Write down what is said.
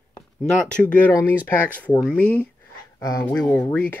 Not too good on these packs for me. We will recap.